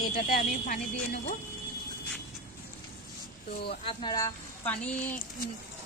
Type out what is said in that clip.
এটাতে আমি পানি দিয়ে নেব। তো আপনারা পানি